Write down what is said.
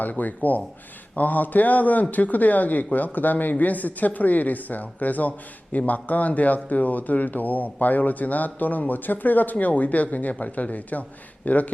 알고 있고, 대학은 듀크 대학이 있고요. 그 다음에 UNC 채플힐이 있어요. 그래서 이 막강한 대학들도 biology나 또는 뭐 채플힐 같은 경우 의대가 굉장히 발달되어 있죠. 이렇게.